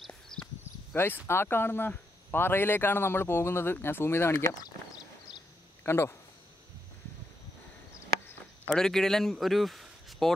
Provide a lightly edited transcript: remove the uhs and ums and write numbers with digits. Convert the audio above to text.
Guys, ആ കാണുന്ന പാറയിലേക്കാണ് നമ്മൾ പോകുന്നത്. ഞാൻ സൂം ചെയ്ത് കാണിക്കാം. കണ്ടോ, അവിടെ ഒരു കിടിലൻ ഒരു സ്പോട്ട്.